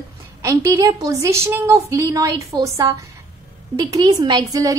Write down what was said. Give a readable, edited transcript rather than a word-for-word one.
Anterior positioning of glenoid fossa, decrease maxillary.